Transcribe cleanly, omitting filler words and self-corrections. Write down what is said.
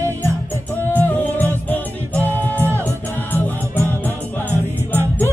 Ku nos bon di boka, wapa pariba.